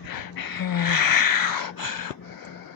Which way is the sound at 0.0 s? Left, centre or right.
Left.